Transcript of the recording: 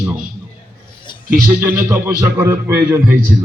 কিসের জন্য তপস্যা করার প্রয়োজন হয়েছিল?